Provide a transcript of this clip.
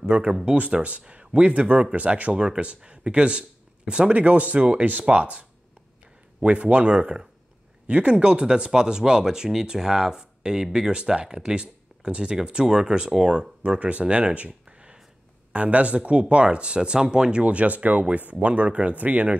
Worker boosters with the workers, actual workers. Because if somebody goes to a spot with one worker, you can go to that spot as well, but you need to have a bigger stack, at least consisting of two workers or workers and energy. And that's the cool part. At some point you will just go with one worker and three energy.